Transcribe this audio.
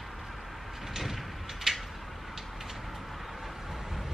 (no speech)